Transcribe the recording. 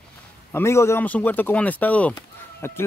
Amigos, llegamos a un huerto como han estado. Aquí.